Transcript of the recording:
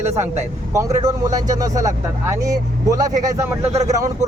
सांगतायत. कॉन्क्रीटवर मुलांच्या नसा लागतात आणि गोला फेकायचा म्हटलं तर ग्राउंड.